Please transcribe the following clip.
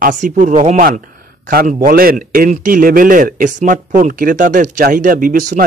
আসিফুর রহমান খান বলেন, এন্ট্রি লেভেলের স্মার্টফোন ক্রেতাদের চাহিদা বিবেচনায়।